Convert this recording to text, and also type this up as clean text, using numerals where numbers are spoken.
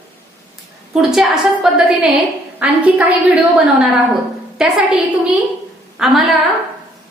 पुढच्या अशाच पद्धतीने आणखी काही व्हिडिओ बनवणार आहोत. त्यासाठी तुम्ही आम्हाला.